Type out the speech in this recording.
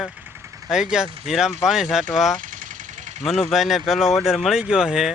આવી ગયા જીરામ પાણી છાંટવા. મનુભાઈને પેલો ઓર્ડર મળી ગયો છે.